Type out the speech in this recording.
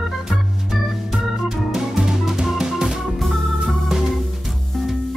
(no speech)